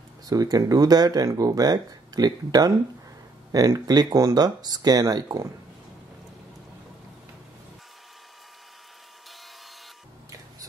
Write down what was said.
So we can do that and go back, click done and click on the scan icon. So